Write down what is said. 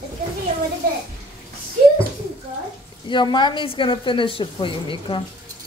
It's gonna be a little bit too good. Your mommy's gonna finish it for you, Mika.